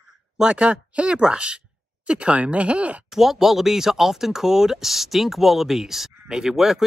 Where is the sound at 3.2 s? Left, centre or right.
Centre.